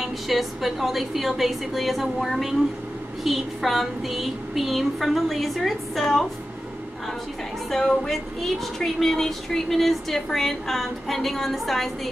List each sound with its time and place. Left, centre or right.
0.0 s child singing: centre
7.7 s speech: centre